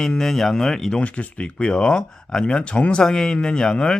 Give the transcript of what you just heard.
있는 양을 이동시킬 수도 있고요. 아니면 정상에 있는 양을